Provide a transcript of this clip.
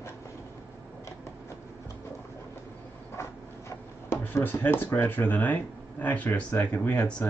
Our first head scratcher of the night. Actually, our second. We had